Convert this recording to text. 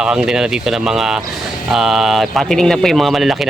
Kang dinala dito ng mga patining na po yung mga malalaki.